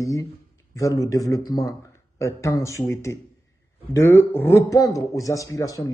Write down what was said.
Vers le développement tant souhaité, de répondre aux aspirations.